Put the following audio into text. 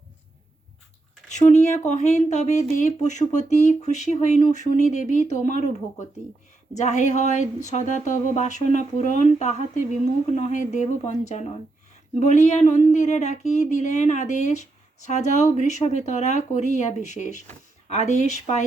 শুনিয়া কহেন তবে দেব পশুপতি, খুশি হইনু শুনি দেবী তোমারও ভকতি। যাহে হয় সদা তব বাসনা পূরণ, তাহাতে বিমুখ নহে দেব পঞ্চানন। বলিয়া নন্দীরে ডাকি দিলেন আদেশ, সাজাও বৃষভে তরা করিয়া বিশেষ। আদেশ পাই।